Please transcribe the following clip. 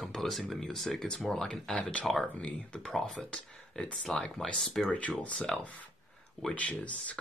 Composing the music. It's more like an avatar of me, the prophet. It's like my spiritual self, which is